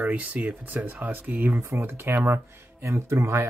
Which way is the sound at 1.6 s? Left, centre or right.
Right.